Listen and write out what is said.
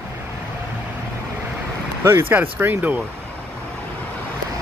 Look, it's got a screen door.